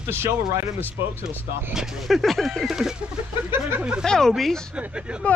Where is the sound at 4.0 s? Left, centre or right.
Centre.